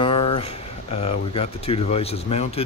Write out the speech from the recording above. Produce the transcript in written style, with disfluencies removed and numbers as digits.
We've got the two devices mounted.